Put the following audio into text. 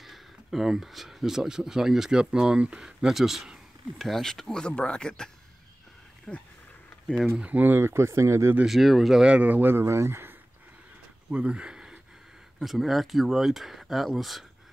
So I can just get up and on. That's just attached with a bracket. Okay. And one other quick thing I did this year was I added a weather vane. That's an AcuRite Atlas.